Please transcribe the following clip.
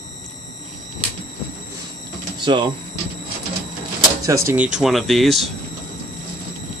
So, testing each one of these.